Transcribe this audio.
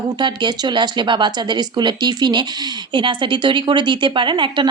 হুটহাট গেস্ট চলে আসলে বা বাচ্চাদের স্কুলের টিফিনে এই নাস্তাটি তৈরি করে দিতে পারেন। একটা।